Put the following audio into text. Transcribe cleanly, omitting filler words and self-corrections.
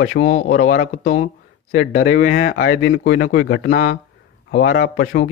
पशुओं और आवारा कुत्तों से डरे हुए हैं। आए दिन कोई ना कोई घटना आवारा पशुओं की।